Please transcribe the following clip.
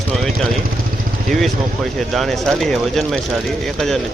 વેચાણી. 20 મગફળી છે, દાણે સારી છે, વજનમાં સારી, 1000.